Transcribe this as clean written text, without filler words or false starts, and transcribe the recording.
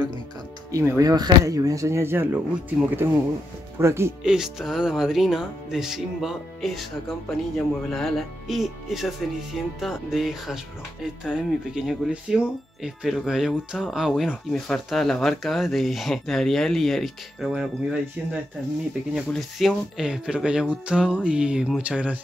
Que me encanta. Y me voy a bajar y os voy a enseñar ya lo último que tengo por aquí. Esta hada madrina de Simba, esa campanilla mueve las alas y esa cenicienta de Hasbro. Esta es mi pequeña colección, espero que os haya gustado. Ah, bueno, y me falta la barca de Ariel y Eric. Pero bueno, como iba diciendo, esta es mi pequeña colección. Espero que os haya gustado y muchas gracias.